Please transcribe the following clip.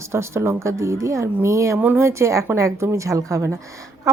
আস্ত আস্ত লঙ্কা দিয়ে দিই। আর মেয়ে এমন হয়েছে এখন একদমই ঝাল খাবে না।